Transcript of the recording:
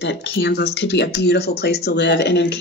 That Kansas could be a beautiful place to live. And in